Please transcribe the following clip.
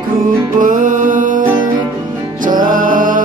Ku percaya.